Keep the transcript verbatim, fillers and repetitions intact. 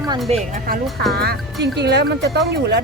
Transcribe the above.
มันเบรกนะคะ ลูกค้าจริงๆแล้วมันจะต้องอยู่ระ